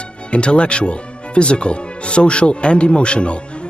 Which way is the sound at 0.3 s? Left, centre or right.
Left.